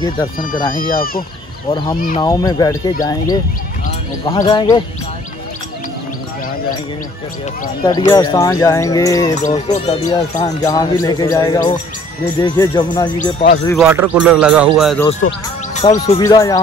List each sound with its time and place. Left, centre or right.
0.9 s speech: left
1.7 s speech: centre
2.0 s speech: left
2.2 s speech: centre
4.2 s speech: centre
7.8 s speech: centre
13.7 s a man's voice: centre
15.7 s speech: left
16.2 s speech: centre